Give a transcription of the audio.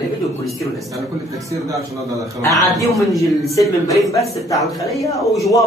Lipid والكوليسترول. يعني كل التكسير ده عشان أقدر أدخلهم. اعديهم من ال cell membrane بس بتاع الخلية وجواهم.